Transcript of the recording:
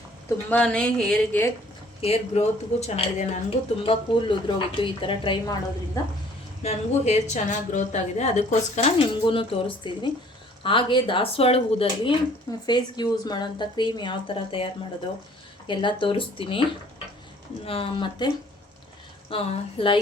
ತುಂಬಾ ಹೇರ್ ಗ್ರೋತ್ಗೂ ಚೆನ್ನಾಗಿದೆ. ನನಗೂ ತುಂಬ ಕೂದಲು ಉದುರೋಗಿತ್ತು. ಈ ಥರ ಟ್ರೈ ಮಾಡೋದ್ರಿಂದ ನನಗೂ ಹೇರ್ ಚೆನ್ನಾಗಿ ಗ್ರೋತ್ ಆಗಿದೆ. ಅದಕ್ಕೋಸ್ಕರ ನಿಮಗೂ ತೋರಿಸ್ತೀನಿ. ಹಾಗೆ ದಾಸವಾಳ ಹೂದಲ್ಲಿ ಫೇಸ್ಗೆ ಯೂಸ್ ಮಾಡೋಂಥ ಕ್ರೀಮ್ ಯಾವ ಥರ ತಯಾರು ಮಾಡೋದು ಎಲ್ಲ ತೋರಿಸ್ತೀನಿ. ಮತ್ತು ಲೈಕ್.